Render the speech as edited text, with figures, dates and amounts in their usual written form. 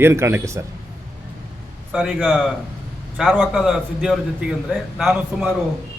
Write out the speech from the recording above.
ಏನು ಕಾರಣಕ್ಕೆ sir? Sir, ಈಗ ಚಾರ್ವಾಕದ ಸುದ್ದಿಯವರ ಜೊತೆಗೆ ಅಂದರೆ ನಾನು ಸುಮಾರು